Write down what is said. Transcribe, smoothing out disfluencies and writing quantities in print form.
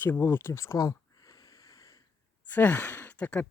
Всі вуликів склав. Це така.